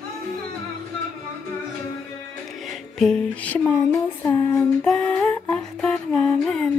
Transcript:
Peşman olsan da axtarma məni.